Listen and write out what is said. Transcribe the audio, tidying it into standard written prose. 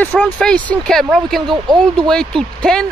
The front-facing camera, we can go all the way to 10